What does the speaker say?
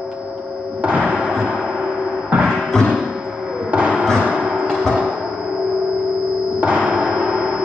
(no speech)